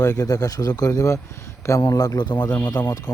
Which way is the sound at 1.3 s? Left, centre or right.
Left.